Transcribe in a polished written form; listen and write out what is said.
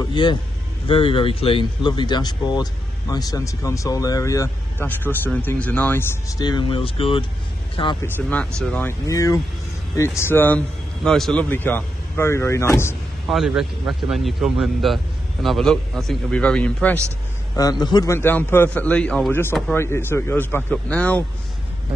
But yeah, very, very clean. Lovely dashboard, nice center console area, dash cluster and things are nice, steering wheel's good, carpets and mats are like new. It's no, it's a lovely car. Very, very nice. Highly recommend you come and have a look. I think you'll be very impressed. The hood went down perfectly. I will just operate it so it goes back up now.